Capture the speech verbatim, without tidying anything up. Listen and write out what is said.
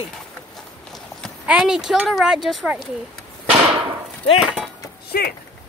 And he killed a rat just right here. There! Shit!